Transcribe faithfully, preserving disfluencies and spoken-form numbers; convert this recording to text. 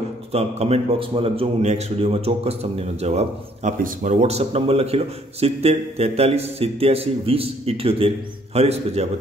તો કમેન્ટ બોક્સમાં લખજો, હું નેક્સ્ટ વિડીયોમાં ચોક્કસ તમને એનો જવાબ આપીશ. મારો વોટ્સઅપ નંબર લખી લો, સિત્તેર તેતાલીસ સિત્યાસી વીસ ઇઠ્યોતેર, હરેશ પ્રજાપતિ.